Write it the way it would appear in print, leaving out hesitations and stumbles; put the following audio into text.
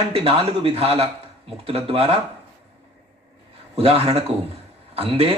నాలుగు విధాల ముక్తుల ద్వారా ఉదాహరణకు అందే.